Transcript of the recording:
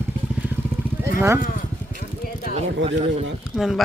হ্যাঁ।